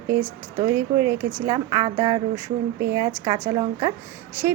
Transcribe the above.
paste তৈরি করে রেখেছিলাম, আদা, রসুন, পেঁয়াজ, কাঁচা লঙ্কা, সেই